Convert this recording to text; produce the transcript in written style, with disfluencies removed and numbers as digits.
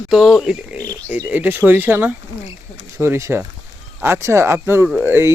তো এটা সরিষা না? সরিষা। আচ্ছা, আপনার এই।